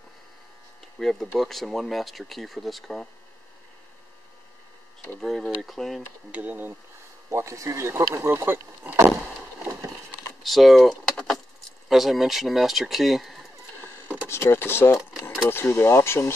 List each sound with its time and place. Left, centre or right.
0.9 s speech: centre
5.2 s speech: centre
6.3 s speech: right
7.2 s speech: right
10.4 s vehicle: centre
11.9 s speech: centre
14.3 s speech: left